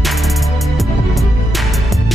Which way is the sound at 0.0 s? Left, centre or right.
Centre.